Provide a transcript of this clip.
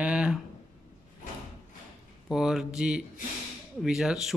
4G bisa.